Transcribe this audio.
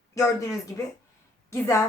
Gördüğünüz gibi Gizem.